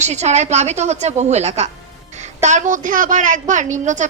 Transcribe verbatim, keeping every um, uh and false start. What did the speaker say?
ছাড়াই প্লাবিত হচ্ছে বহু এলাকা। তার মধ্যে আবার একবার নিম্নচাপ।